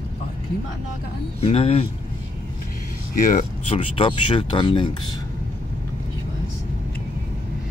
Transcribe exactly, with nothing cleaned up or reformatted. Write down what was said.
War Klimaanlage an? Nee. Hier zum Stoppschild dann links. Ich weiß.